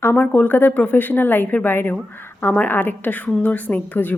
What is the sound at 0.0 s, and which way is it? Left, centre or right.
A woman's voice, left.